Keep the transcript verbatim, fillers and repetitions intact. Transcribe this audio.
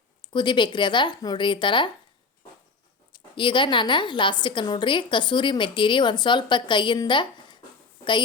ಕುದಿಬೇಕ್ರಿ ಅದ. ನೋಡ್ರಿ, ಈ ಥರ. ಈಗ ನಾನು ಲಾಸ್ಟಿಗೆ ನೋಡ್ರಿ ಕಸೂರಿ ಮೆತ್ತಿ ರೀ, ಒಂದು ಸ್ವಲ್ಪ ಕೈಯಿಂದ ಕೈ.